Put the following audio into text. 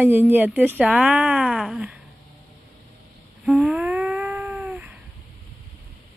Nhẹ nhẹ tiệt sao.